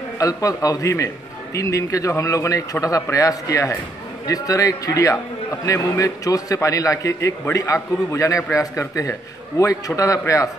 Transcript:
अल्प अवधि में 3 दिन के जो हम लोगों ने एक छोटा सा प्रयास किया है, जिस तरह एक चिड़िया अपने मुंह में चोंच से पानी लाके एक बड़ी आग को भी बुझाने का प्रयास करते हैं, वो एक छोटा सा प्रयास।